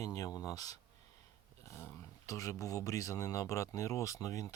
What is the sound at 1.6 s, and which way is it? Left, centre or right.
Speech, left.